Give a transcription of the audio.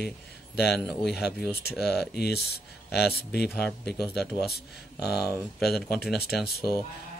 Then we have used is as be verb because that was present continuous tense. So